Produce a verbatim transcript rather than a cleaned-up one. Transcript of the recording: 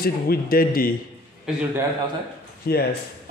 Sit with daddy. Is your dad outside? Yes.